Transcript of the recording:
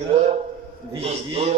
Везде.